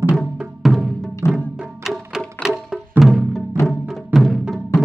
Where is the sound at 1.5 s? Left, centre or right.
Centre.